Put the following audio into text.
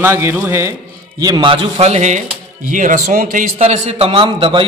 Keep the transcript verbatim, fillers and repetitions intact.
गेरू है, ये माजू फल है, ये रसौंत है। इस तरह से तमाम दवाई।